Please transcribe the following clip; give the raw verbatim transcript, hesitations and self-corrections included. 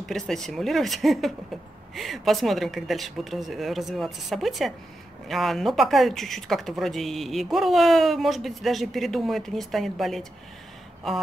Перестать симулировать. Посмотрим, как дальше будут развиваться события. А, но пока чуть-чуть как-то вроде и горло, может быть, даже передумает и не станет болеть.